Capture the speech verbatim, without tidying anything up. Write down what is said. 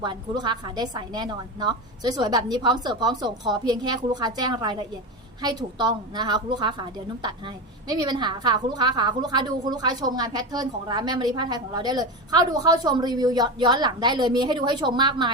วันคุณลูกค้าขาได้ใส่แน่นอนเนาะสวยๆแบบนี้พร้อมเสิร์ฟพร้อมส่งขอเพียงแค่คุณลูกค้าแจ้งรายละเอียดให้ถูกต้องนะคะ คุณลูกค้าขาเดี๋ยวนุ่มตัดให้ ไม่มีปัญหาค่ะคุณลูกค้าขาคุณลูกค้าดูคุณลูกค้าชมงาน pattern ของร้านแม่มะลิผ้าไทยของเราได้เลย เข้าดูเข้าชมรีวิวย้อนหลังได้เลยมีให้ดูให้ชมมากมาย